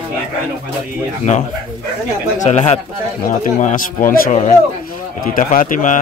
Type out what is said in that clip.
No? Sa lahat ng ating mga sponsor, kay Tita Fatima.